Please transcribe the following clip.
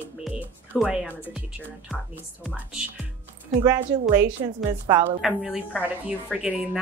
Me who I am as a teacher and taught me so much. Congratulations, Ms. Fowler. I'm really proud of you for getting